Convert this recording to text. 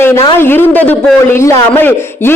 நாள் இருந்தது போல் இல்லாமல்.